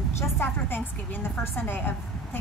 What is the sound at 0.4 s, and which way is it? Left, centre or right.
Speech, left.